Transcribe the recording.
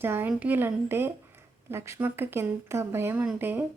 Joint wheel అంటే లక్ష్మక్కకి ఎంత భయం అంటే.